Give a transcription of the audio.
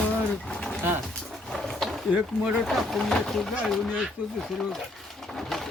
हा. एक मड टाकून यायचं, जाळून यायचं दुसरं.